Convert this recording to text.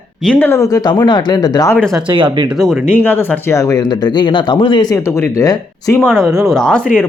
இந்த அளவுக்கு தமிழ்நாட்டில் இந்த திராவிட சர்ச்சை அப்படின்றது ஒரு நீங்காத சர்ச்சையாகவே இருந்துட்டு இருக்கு. ஏன்னா தமிழ் தேசியத்தை குறித்து சீமானவர்கள் ஒரு ஆசிரியர்